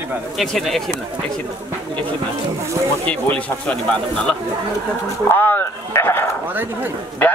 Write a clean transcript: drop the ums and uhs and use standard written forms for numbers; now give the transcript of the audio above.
एकछिन एकछिन एकछिन एकछिन, म केही बोलिसक्छु अनि बाँधौँ न ल। ध्यान।